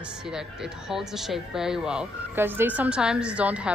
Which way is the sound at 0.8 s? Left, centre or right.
Centre.